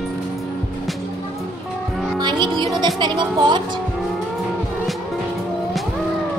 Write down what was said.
Mahi, do you know the spelling of pot?